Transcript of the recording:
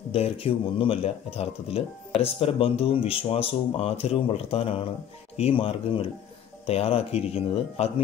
ദൈർഘ്യവും ഒന്നുമല്ല യഥാർത്ഥത്തിൽ. പരസ്പര ബന്ധവും വിശ്വാസവും ആദരവും വളർത്താനാണ് ഈ മാർഗങ്ങൾ തയ്യാറാക്കിയിരിക്കുന്നത്.